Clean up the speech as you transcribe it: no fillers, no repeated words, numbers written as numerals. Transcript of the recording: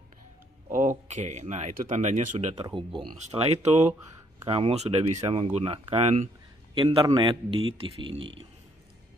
Oke, nah itu tandanya sudah terhubung. Setelah itu, kamu sudah bisa menggunakan internet di TV ini.